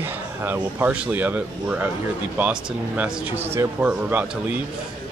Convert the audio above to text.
Well, partially of it. We're out here at the Boston, Massachusetts airport. We're about to leave.